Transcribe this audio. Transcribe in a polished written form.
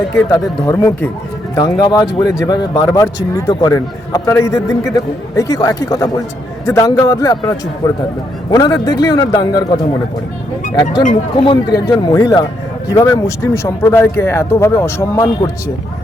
তাদের ধর্মকে দাঙ্গাবাজ বলে যেভাবে বারবার চিহ্নিত করেন, আপনারা ঈদের দিনকে দেখুন একই কথা বলছে যে দাঙ্গা বাঁধলে আপনারা চুপ করে থাকবেন। ওনাদের দেখলেই ওনার দাঙ্গার কথা মনে পড়ে। একজন মুখ্যমন্ত্রী, একজন মহিলা কিভাবে মুসলিম সম্প্রদায়কে এতভাবে অসম্মান করছে।